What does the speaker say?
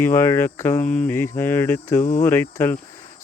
வழக்கம் மிக எடுத்து உரைத்தல்.